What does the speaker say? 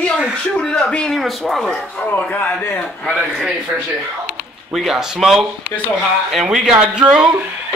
He only chewed it up. He ain't even swallowed it. Oh, goddamn. My nigga can't fresh it. We got Smoke. It's so hot. And we got Drew.